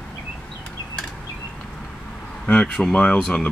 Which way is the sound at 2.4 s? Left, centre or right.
Centre.